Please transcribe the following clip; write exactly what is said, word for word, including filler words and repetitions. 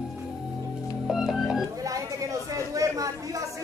Que la gente que no se duerma, activa.